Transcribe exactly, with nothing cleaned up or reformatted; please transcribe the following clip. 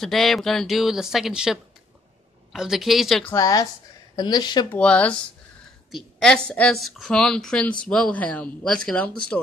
Today we're gonna do the second ship of the Kaiser class, and this ship was the S S Kronprinz Wilhelm. Let's get on with the story.